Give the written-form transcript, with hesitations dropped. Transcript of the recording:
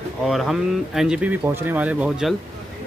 और हम NJP भी पहुंचने वाले बहुत जल्द।